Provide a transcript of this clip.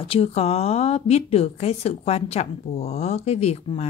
Chưa có biết được cái sự quan trọng của cái việc mà.